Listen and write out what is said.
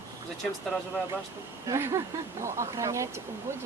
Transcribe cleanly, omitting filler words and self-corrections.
Зачем сторожевая башня? Ну, охранять угодья.